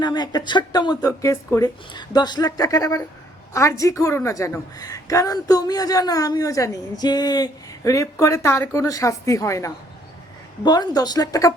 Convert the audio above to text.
নামে একটা ছোট্ট মতো কেস করে 10 লাখ টাকার আবার আর্জি করো না যেন, কারণ তুমিও জানো আমিও জানি যে রেপ করে তার কোনো শাস্তি হয় না, বরং 10 লাখ টাকা।